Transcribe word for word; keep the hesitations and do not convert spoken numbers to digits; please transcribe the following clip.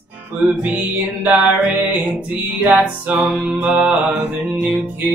were being directed at some other new kid.